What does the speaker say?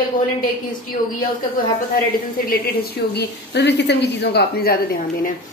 Alcohol intake की history होगी या उसका कोई हाइपोथायराइडिज्म से रिलेटेड हिस्ट्री होगी, मतलब इस किस्म की चीजों का आपने ज्यादा ध्यान देना है।